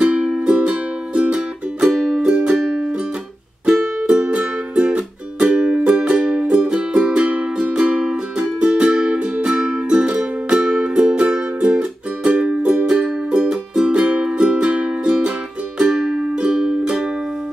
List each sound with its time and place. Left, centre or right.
0.0 s music: centre
1.9 s music: centre